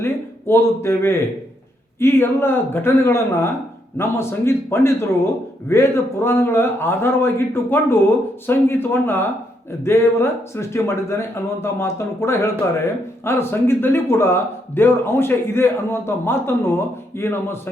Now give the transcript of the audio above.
ಓದುತ್ತೇವೆ. ಈ ಎಲ್ಲ ಘಟನೆಗಳನ್ನು ನಮ್ಮ ಸಂಗೀತ ಪಂಡಿತರು ವೇದ ಪುರಾಣಗಳ ಆಧಾರವಾಗಿಟ್ಟುಕೊಂಡು ಸಂಗೀತವನ್ನು ದೇವರ ಸೃಷ್ಟಿ ಮಾಡಿದ್ದಾನೆ ಅನ್ನುವಂಥ ಮಾತನ್ನು ಕೂಡ ಹೇಳ್ತಾರೆ. ಆದರೆ ಸಂಗೀತದಲ್ಲಿ ಕೂಡ ದೇವರ ಅಂಶ ಇದೆ ಅನ್ನುವಂಥ ಮಾತನ್ನು ಈ ನಮ್ಮ.